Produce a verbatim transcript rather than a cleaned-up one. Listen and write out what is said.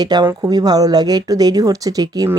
এটা আমার খুবই ভালো লাগে। একটু দেরি হচ্ছে ঠিকই।